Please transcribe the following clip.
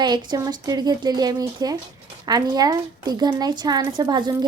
1 चम्मच तीळ घेतलेली आहे मी इथे आणि या तिघांनाही छान असं भाजून.